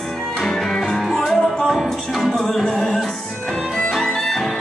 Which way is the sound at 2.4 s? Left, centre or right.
Centre.